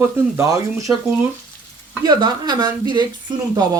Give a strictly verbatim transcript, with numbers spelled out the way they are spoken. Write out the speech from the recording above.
Kapatın, daha yumuşak olur. Ya da hemen direkt sunum tabağı.